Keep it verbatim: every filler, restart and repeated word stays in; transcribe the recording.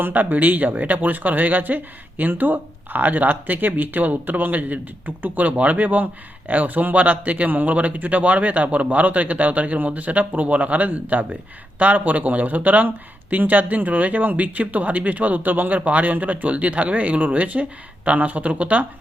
গরমটা বেড়েই যাবে, এটা পরিষ্কার হয়ে গেছে। কিন্তু আজ রাত থেকে বৃষ্টিপাত উত্তরবঙ্গে টুকটুক করে বাড়বে এবং সোমবার রাত থেকে মঙ্গলবারে কিছুটা বাড়বে, তারপর বারো তারিখে তেরো তারিখের মধ্যে সেটা প্রবল আকারে যাবে, তারপরে কমে যাবে। সুতরাং তিন চার দিন রয়েছে এবং বিক্ষিপ্ত ভারী বৃষ্টিপাত উত্তরবঙ্গের পাহাড়ি অঞ্চলে চলতেই থাকবে, এগুলো রয়েছে টানা সতর্কতা।